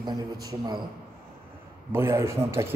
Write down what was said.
Nie wytrzymała. Bo ja już mam takie.